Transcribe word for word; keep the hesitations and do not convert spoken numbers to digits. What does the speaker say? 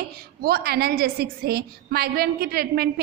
वो एनाल्जेसिक्स है। माइग्रेन की ट्रीटमेंट में।